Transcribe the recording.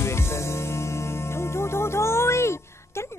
Thôi thôi thôi thôi, tránh.